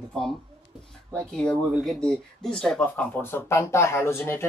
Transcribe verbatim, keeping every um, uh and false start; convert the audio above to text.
The form like here we will get the this type of compound. So pentahalogenated.